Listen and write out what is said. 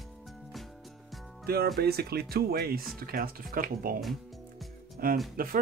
There are basically two ways to cast with Cuttlebone. And the